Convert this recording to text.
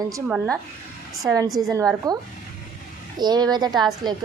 నుంచి మొన్న 7 సీజన్ వరకు ఏవేవైతే టాస్క్లు.